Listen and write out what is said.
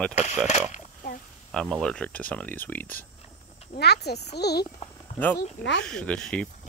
To touch that though. No. I'm allergic to some of these weeds. Not to sheep. Nope. Sheep love you. The sheep.